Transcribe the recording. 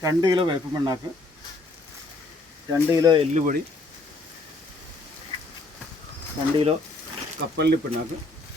2 kilo വേപ്പ് പിണ്ണാക്ക്, 2 kilo എല്ലുപൊടി, 2 കിലോ കപ്പലണ്ടി പിണ്ണാക്ക്.